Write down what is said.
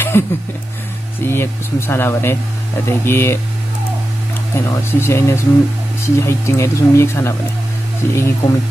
ꯁꯤ ꯌꯦꯛꯄ ꯁꯨꯝ ꯁꯥꯟꯅꯕꯅꯦ꯫ ꯑꯗꯒꯤ ꯀꯩꯅꯣ ꯁꯤꯁꯦ ꯑꯩꯅ ꯁꯨꯝ ꯁꯤꯁꯦ ꯍꯩꯇ꯭ꯔꯤꯉꯩꯗ ꯁꯨꯝ ꯌꯦꯛ ꯁꯥꯟꯅꯕꯅꯦ꯫ ꯁꯤ ꯑꯩꯒꯤ ꯀꯣꯃꯤꯛ꯫